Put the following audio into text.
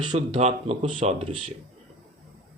పరిశుద్ధాత్మకు సాదృశ్యం.